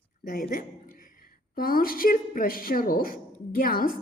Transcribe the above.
അതായത് partial pressure of gas.